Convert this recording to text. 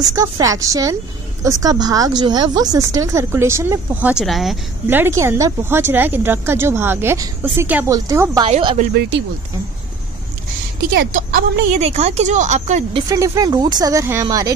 उसका फ्रैक्शन, उसका भाग जो है वो सिस्टमिक सर्कुलेशन में पहुंच रहा है, ब्लड के अंदर पहुंच रहा है कि ड्रग का जो भाग है उसे क्या बोलते हो, बायोअवेलेबिलिटी बोलते हैं। ठीक है, तो अब हमने ये देखा कि जो आपका different different roots अगर हैं हमारे।